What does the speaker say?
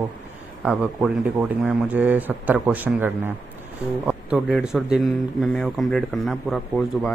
अब coding decoding में मुझे 70 क्वेश्चन करने हैं, तो 150 दिन में मेरे को कंप्लीट करना है पूरा कोर्स दोबारा।